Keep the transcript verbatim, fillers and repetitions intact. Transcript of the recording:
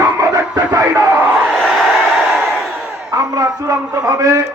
আমরা দেখতে চাই না। আমরা চূড়ান্ত ভাবে।